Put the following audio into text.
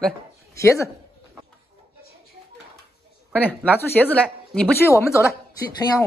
来，鞋子，快点拿出鞋子来！你不去，我们走了。去，陈阳。